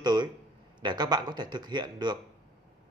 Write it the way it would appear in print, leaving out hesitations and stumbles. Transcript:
Tới để các bạn có thể thực hiện được.